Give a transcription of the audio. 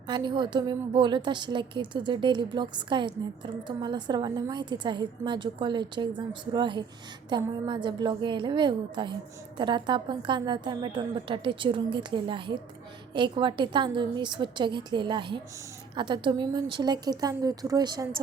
आणि हो, तुम्ही बोलत असाल की तुझे डेली ब्लॉग्स काय येत नाहीत, तर तुम्हाला सर्वांना माहितीच आहे, माझे कॉलेजचे एक्झाम सुरू आहे, त्यामुळे माझा ब्लॉग यायला वेळ होत आहे. तर आता आपण कांदा, टमॅटो आणि बटाटे चिरून घेतलेले आहेत. एक वाटी तांदूळ मी स्वच्छ घेतलेला आहे. आता तुम्ही म्हणशील की तांदूळ तू रेशनचा.